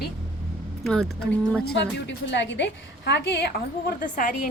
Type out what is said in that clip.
ಹೌದು, ತುಂಬ ತುಂಬಾ ಬ್ಯೂಟಿಫುಲ್ ಆಗಿದೆ. ಹಾಗೆ all over the sari.